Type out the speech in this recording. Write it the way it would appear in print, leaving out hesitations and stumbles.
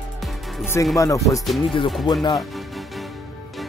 Usengimana Faustin mwigeze kubona.